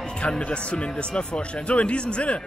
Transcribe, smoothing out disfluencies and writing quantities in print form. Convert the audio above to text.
Ich kann mir das zumindest mal vorstellen. So, in diesem Sinne.